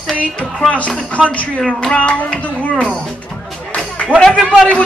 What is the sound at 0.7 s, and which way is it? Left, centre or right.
Speech, left.